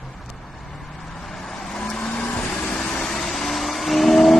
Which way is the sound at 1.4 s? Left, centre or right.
Centre.